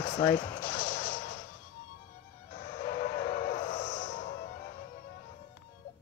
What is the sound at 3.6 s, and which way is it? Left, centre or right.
Music, left.